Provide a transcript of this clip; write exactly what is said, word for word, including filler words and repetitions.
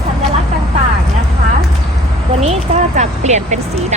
สัญลักษณ์ต่างๆนะคะ ตัวนี้ก็จะเปลี่ยนเป็นสี